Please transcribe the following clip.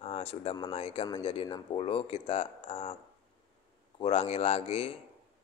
Sudah menaikkan menjadi 60, kita kurangi lagi.